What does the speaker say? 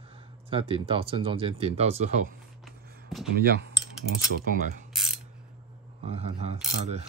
再顶到正中间，顶到之后，我们一样用手动来，看它的。